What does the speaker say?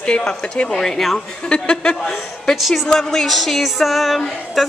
Escape off the table right now. But she's lovely. She's does.